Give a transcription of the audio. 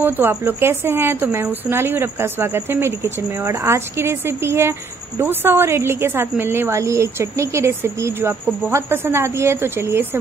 तो आप लोग कैसे हैं? तो मैं हूं सोनाली और आपका स्वागत है मेरी किचन में। और आज की रेसिपी है डोसा और इडली के साथ मिलने वाली एक चटनी की रेसिपी जो आपको बहुत पसंद आती है। तो चलिए इसे